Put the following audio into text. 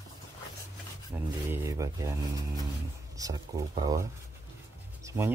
Dan di bagian saku bawah semuanya.